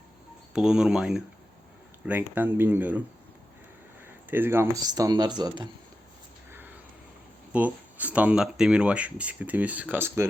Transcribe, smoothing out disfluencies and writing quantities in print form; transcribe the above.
Bulunur mu aynı renkten bilmiyorum. Tezgahımız standart zaten. Bu standart demirbaş bisikletimiz, kaskları.